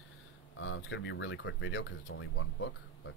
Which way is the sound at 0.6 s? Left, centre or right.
Left.